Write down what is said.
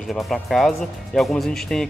Levar para casa, e algumas a gente tem.